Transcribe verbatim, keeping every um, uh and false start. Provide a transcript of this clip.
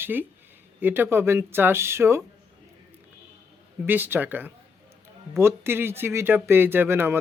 এটা পাবেন চারশো বিশ টাকা। বত্রিশ জিবিটা পেয়ে যাবেন আমাদের।